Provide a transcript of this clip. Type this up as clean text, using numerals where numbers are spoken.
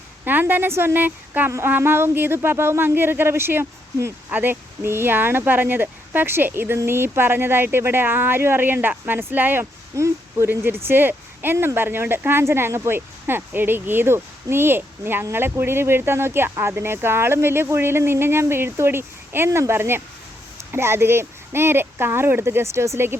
ഞാൻ തന്നെ സൊന്നെ മാമാവും ഗീതു പാപ്പാവും அங்கே இருக்கிற விஷயம். അതെ, നീയാണ് പറഞ്ഞത്. പക്ഷേ ഇത് നീ പറഞ്ഞതായിട്ട് ഇവിടെ ആരും അറിയണ്ട, മനസ്സിലായോ? പുരിഞ്ചിരിച്ച് എന്നും പറഞ്ഞുകൊണ്ട് കാഞ്ചന അങ്ങ് പോയി. എടി ഗീതു, നീയേ ഞങ്ങളെ കുഴിയിൽ വീഴ്ത്താൻ നോക്കിയാൽ അതിനേക്കാളും വലിയ കുഴിയിൽ നിന്നെ ഞാൻ വീഴ്ത്തോടി എന്നും പറഞ്ഞ് രാധികയും നേരെ കാറും എടുത്ത് ഗസ്റ്റ് ഹൗസിലേക്ക്.